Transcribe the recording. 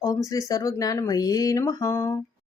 ઓમ શ્રી સર્વજ્ઞાનમયે નમઃ.